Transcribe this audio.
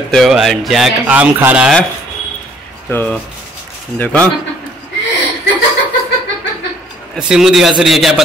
तो and Jack आम खा रहा है, तो देखो सिमू हंस रही है, क्या पता।